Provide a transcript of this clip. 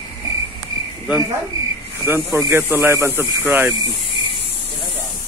Don't forget to like and subscribe.